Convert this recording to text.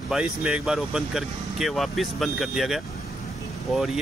22 में एक बार ओपन करके वापस बंद कर दिया गया। और ये।